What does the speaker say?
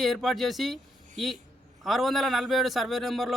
ఏర్పాటు చేసి ఈ 647 సర్వే నెంబర్లో.